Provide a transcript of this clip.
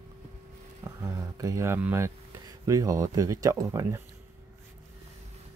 Cây lưỡi hổ từ cái chậu các bạn nhé.